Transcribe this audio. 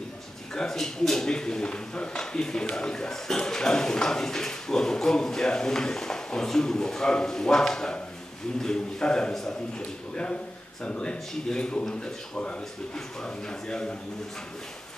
Identificație cu obiecte de inventar pe fiecare clasă. Dar important este protocolul încheiat între Consiliul Local, UAT, între Unitatea Administrativ-Teritorială Sânduleni și directorul unității școlare, respectiv școala gimnazială numărul 1 Sânduleni.